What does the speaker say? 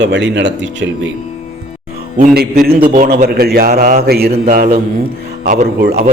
வழி நடத்தி செல்வேன். உன்னை பிரிந்து போனவர்கள் யாராக இருந்தாலும் அவர்கள்.